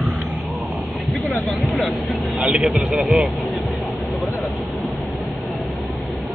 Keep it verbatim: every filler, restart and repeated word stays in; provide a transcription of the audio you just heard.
Μην κολλάς, μάλλον, μην κολλάς. Αλήθεια το λες τώρα αυτό;